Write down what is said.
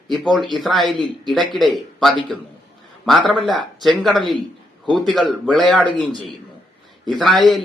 ഇപ്പോൾ ഇസ്രായേലിൽ ഇടയ്ക്കിടെ പതിക്കുന്നു. മാത്രമല്ല, ചെങ്കടലിൽ ഹൂത്തികൾ വിളയാടുകയും ചെയ്യുന്നു. ഇസ്രായേൽ